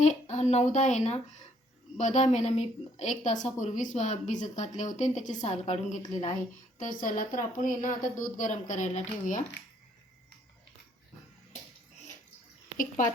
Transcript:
हे 9-10 आहे ना बदाम आहे ना मी एक तासापूर्वीच भिजत घातले होते आणि त्याचे साल काढून घेतलेलं आहे. तर चला तर आपण आहे ना आता दूध गरम करायला ठेवूया. एक.